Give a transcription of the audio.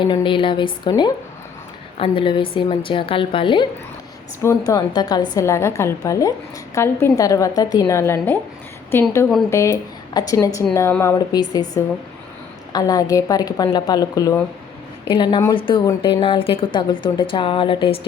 నుండి ఇలా వేసుకొని అందులో వేసి మంచిగా కలపాలి. స్పూన్తో అంతా కలిసేలాగా కలపాలి. కలిపిన తర్వాత తినాలండి. తింటూ ఉంటే ఆ చిన్న చిన్న మామిడి పీసెస్, అలాగే పరికి పండ్ల పలుకులు ఇలా నములుతూ ఉంటే నాలుకకు తగులుతుంటే చాలా టేస్టీ.